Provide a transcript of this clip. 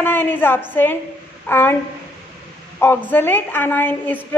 Anion is absent and oxalate anion is